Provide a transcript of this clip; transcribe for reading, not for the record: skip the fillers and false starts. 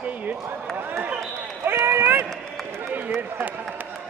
機院，好嘢，機院。